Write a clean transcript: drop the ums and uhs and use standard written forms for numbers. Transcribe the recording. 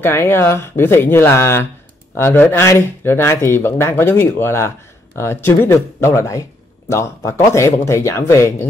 Cái biểu thị như là RSI đi, RSI thì vẫn đang có dấu hiệu là chưa biết được đâu là đáy đó, và có thể vẫn có thể giảm về những.